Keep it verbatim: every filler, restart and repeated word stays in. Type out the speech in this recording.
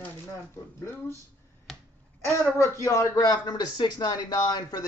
ninety-nine for the Blues. And a rookie autograph, number to six ninety-nine for the